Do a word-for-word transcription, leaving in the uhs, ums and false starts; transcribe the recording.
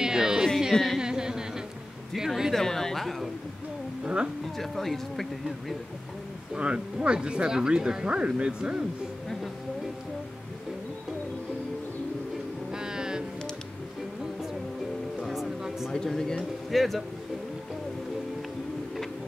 You didn't read that one out loud. Huh? You just, I felt like you just picked it. You didn't read it. Uh, well, I just had to read the card. It made sense. Um, Uh, my turn again? Yeah, it's up.